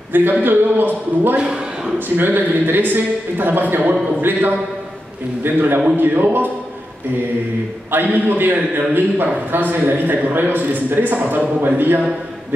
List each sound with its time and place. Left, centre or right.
0.1 s a man's voice: right
1.4 s a sound: centre
2.1 s a man's voice: right
7.9 s a man's voice: right